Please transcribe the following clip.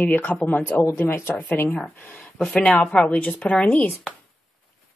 Maybe a couple months old, they might start fitting her. But for now, I'll probably just put her in these.